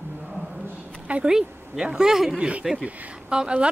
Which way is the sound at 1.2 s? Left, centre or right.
Centre.